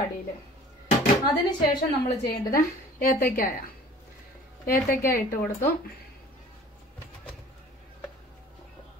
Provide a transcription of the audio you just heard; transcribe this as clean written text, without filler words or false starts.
അടിയിൽ. അതിനുശേഷം നമ്മൾ ചെയ്യേണ്ടത് ഏത്തക്കായ ഇട്ട് കൊടുത്തു.